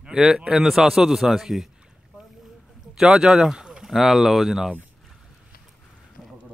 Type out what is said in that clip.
اے نساسو تساں اس کی۔ چا، چا، چا۔ اے لو جناب۔